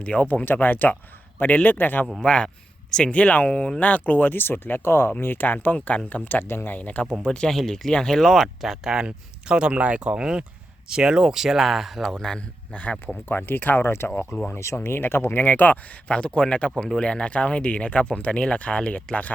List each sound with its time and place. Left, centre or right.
0.0 s speech: left
0.4 s speech: left
2.2 s speech: centre; by 4.8 s left
4.8 s speech: left
5.2 s speech: left
6.4 s speech: left
6.7 s speech: left
7.3 s speech: centre
12.7 s speech: left
13.2 s speech: left
16.0 s speech: left